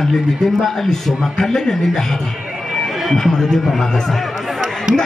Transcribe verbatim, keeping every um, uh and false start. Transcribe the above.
Lendi Demba Ali Soma kalle nya nda hata Muhammadu Demba Magasa.